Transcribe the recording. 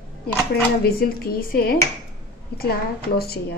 ఎప్పుడైనా విజిల్ తీసే ఇట్లా క్లోజ్ చేయాలి.